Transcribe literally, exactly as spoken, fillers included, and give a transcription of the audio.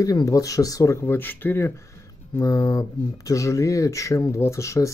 двадцать шесть сорок вэ четыре тяжелее, чем двадцать шесть.